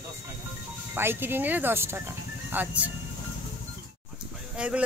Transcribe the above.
পাইকারি নিলে 10 টাকা। আচ্ছা, এগুলো।